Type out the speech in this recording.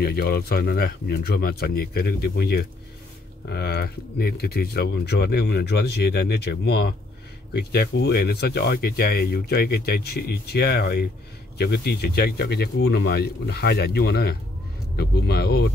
Nyuam yaus los txog no na, me nyuam ntsuag mas txom nyem kawg kwv tij phooj ywg. Nej tus twg tsis tau ntsuag, nej me nyuam ntsuag tab sis nej tseem muaj kev cai qub es nej txhob coj ob kev cai, yus coj ib kev cai tshiab, cov kwv tij tseem coj kev cai qub no mas haj yam nyuaj na. Rau kuv mas.